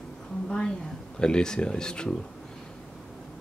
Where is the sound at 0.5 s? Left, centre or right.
Centre.